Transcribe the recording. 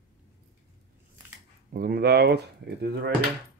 Zoomed out, it is ready.